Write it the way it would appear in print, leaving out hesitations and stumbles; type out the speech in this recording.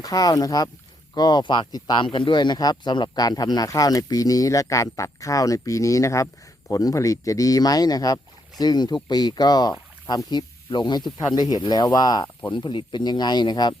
ข้าวนะครับ ก็ฝากติดตามกันด้วยนะครับสำหรับการทำนาข้าวในปีนี้และการตัดข้าวในปีนี้นะครับ ผลผลิตจะดีไหมนะครับ ซึ่งทุกปีก็ทำคลิปลงให้ทุกท่านได้เห็นแล้วว่าผลผลิตเป็นยังไงนะครับ